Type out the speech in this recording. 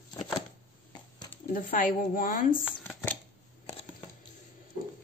The Five of Wands.